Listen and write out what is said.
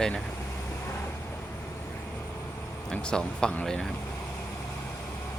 เลยนะครับ ทั้งสองฝั่งเลยนะครับ